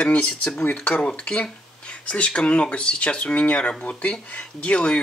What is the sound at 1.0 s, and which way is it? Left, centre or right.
Speech, centre.